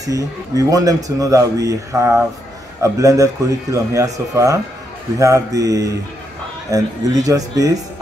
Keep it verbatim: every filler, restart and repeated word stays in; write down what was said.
We want them to know that we have a blended curriculum here so far. We have the and religious base.